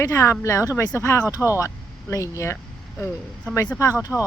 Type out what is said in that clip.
ไม่ทำแล้วทำไมเสื้อผ้าเขาถอดอะไรอย่างเงี้ยเออทำไมเสื้อผ้าเขาถอด